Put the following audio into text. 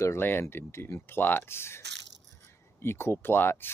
Their land in plots, equal plots.